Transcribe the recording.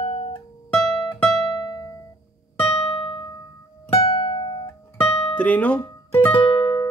Trino.